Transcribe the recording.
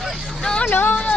No, no.